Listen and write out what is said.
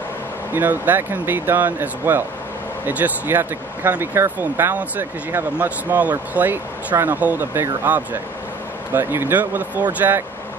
You know, that can be done as well. It just, you have to kind of be careful and balance it because you have a much smaller plate trying to hold a bigger object. But you can do it with a floor jack.